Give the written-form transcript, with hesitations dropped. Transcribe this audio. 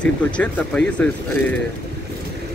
180 países.